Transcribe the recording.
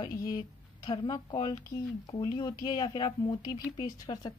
ये थर्माकोल की गोली होती है या फिर आप मोती भी पेस्ट कर सकते।